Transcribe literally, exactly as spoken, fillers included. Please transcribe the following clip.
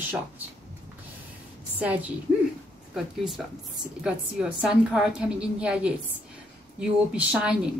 Shocked. Saggy. Hmm. Got goosebumps. Got your sun card coming in here. Yes. You will be shining.